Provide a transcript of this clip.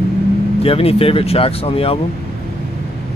Do you have any favorite tracks on the album?